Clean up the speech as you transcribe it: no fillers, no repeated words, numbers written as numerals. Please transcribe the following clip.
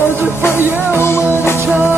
Was it for you when I